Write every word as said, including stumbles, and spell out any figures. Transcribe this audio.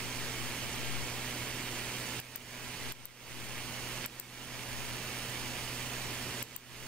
(no speech)